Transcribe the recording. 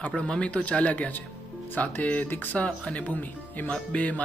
આપણા મમ્મી તો ચાલ્યા ગયા છે, સાથે દીક્ષા અને ભૂમિ, એમાં બે.